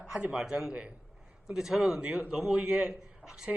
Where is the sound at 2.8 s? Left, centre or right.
Centre.